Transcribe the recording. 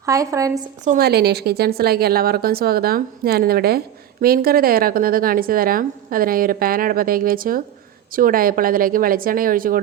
Hi friends, Suma Lineesh കിച്ചൺസിലേക്ക് എല്ലാവർക്കും സ്വാഗതം. ഞാനിന്നിവിടെ മീൻ കറി തയ്യാറാക്കുന്നത് കാണിച്ചു തരാം. അതിനായി ഒരു പാൻ അടുപ്പത്തേക്ക് വെച്ചു. ചൂടായപ്പോൾ അതിലേക്ക് വെളിച്ചെണ്ണ ഒഴിച്ചു.